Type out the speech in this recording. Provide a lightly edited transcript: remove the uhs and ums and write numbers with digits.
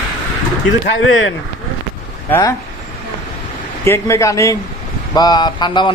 কিছু খাইবেন? হ্যাঁ, কেক মেক আনি বা ঠান্ডা।